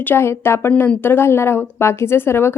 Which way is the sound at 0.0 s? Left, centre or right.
Left.